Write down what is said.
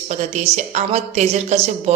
পাতা দিয়েছি। আমার তেজের কাছে।